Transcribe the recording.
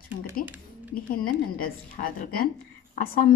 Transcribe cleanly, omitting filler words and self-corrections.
እንግዲህ ይህንን እንደዚህ አድርገን።